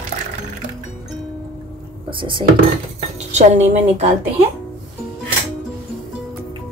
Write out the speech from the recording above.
बस ऐसे ही चलनी में निकालते हैं।